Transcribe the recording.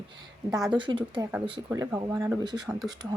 দ্বাদশী যুক্ত একাদশী করলে ভগবান আরও বেশি সন্তুষ্ট হন।